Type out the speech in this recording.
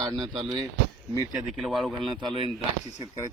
काढणं चालू आहे, मिरच्या देखील वाळू घालणं चालू आहे आणि द्राक्ष शेतकऱ्याची.